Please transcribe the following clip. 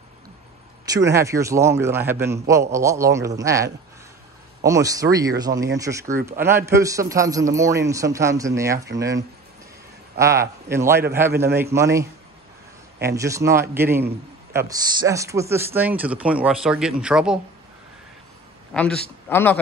2.5 years longer than I have been, well, a lot longer than that. Almost 3 years on the interest group. And I'd post sometimes in the morning and sometimes in the afternoon. In light of having to make money and just not getting obsessed with this thing to the point where I start getting in trouble, I'm not